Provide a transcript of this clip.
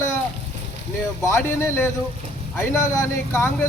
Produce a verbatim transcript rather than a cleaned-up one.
బాడీనే లేదు. అయినా కానీ కాంగ్రెస్.